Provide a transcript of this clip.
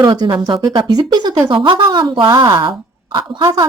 미끄러진 암석. 그러니까 비슷비슷해서 화성암과 화산.